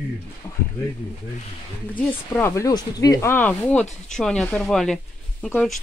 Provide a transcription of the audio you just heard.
Зайди, зайди, зайди. Где справа? Леш, тут вот, что они оторвали. Ну, короче.